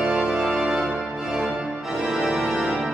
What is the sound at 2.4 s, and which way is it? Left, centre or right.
Organ, centre.